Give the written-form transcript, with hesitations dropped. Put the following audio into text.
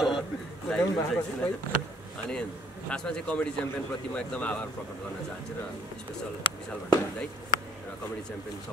अनि खासमा चाहिँ कमेडी च्याम्पियनप्रति म एकदम आभार प्रकट गर्न चाहन्छु र स्पेसल विशाल भण्डारी दाई र कमेडी च्याम्पियन।